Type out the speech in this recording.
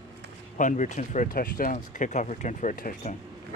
Punt return for a touchdown. Kickoff return for a touchdown.